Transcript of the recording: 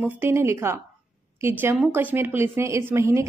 मुफ्ती ने लिखा कि जम्मू कश्मीर पुलिस ने इस महीने के।